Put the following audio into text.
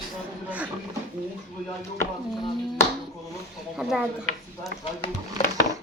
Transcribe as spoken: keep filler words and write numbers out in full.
Hadi hadi.